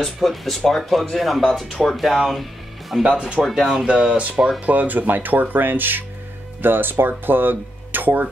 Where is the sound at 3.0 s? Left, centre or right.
Centre.